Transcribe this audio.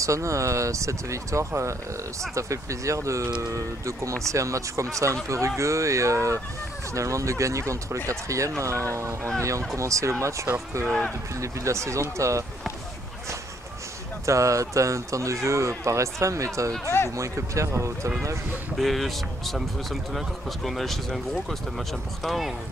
Cette victoire, ça t'a fait plaisir de commencer un match comme ça un peu rugueux et finalement de gagner contre le quatrième en ayant commencé le match alors que depuis le début de la saison tu as un temps de jeu pas restreint mais tu joues moins que Pierre au talonnage. Mais ça me tenait à cœur parce qu'on allait chez un gros, quoi, c'était un match important.